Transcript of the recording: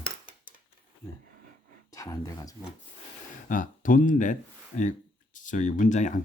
네, 잘 안 돼가지고. 아, don't let, 저기 문장이 안.